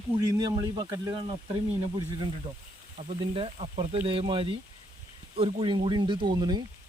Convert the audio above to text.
കുഴിന്ന് നമ്മൾ ഈ ബക്കറ്റിൽ കാണുന്ന അത്രയും മീനെ പിടിച്ചിട്ടുണ്ട് കേട്ടോ. അപ്പോൾ ഇതിന്റെ അപ്പുറത്ത് ഇതേമാതിരി ഒരു കുഴിയും കൂടി ഉണ്ട് തോന്നുന്നു.